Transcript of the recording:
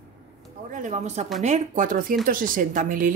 Ahora le vamos a poner 460 ml.